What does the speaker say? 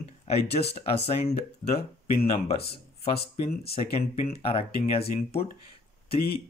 I just assigned the pin numbers. First pin, second pin are acting as input. 3